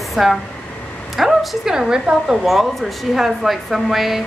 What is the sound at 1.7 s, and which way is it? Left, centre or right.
Speech, centre.